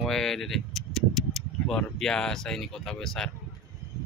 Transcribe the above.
Weh, deh. Luar biasa ini kota besar.